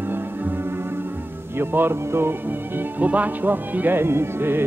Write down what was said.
Io porto il tuo bacio a Firenze.